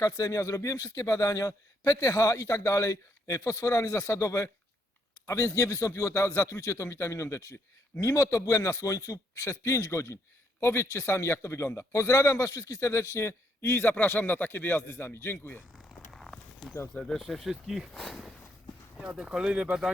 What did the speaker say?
Kalcemia, zrobiłem wszystkie badania, PTH i tak dalej, fosforany zasadowe, a więc nie wystąpiło zatrucie tą witaminą D3. Mimo to byłem na słońcu przez 5 godzin. Powiedzcie sami, jak to wygląda. Pozdrawiam Was wszystkich serdecznie i zapraszam na takie wyjazdy z nami. Dziękuję. Witam serdecznie wszystkich. Jadę kolejne badania.